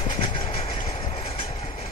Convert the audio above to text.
(no speech)